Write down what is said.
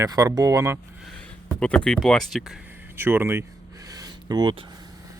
Фарбована. Отакий пластик чорний. Вот.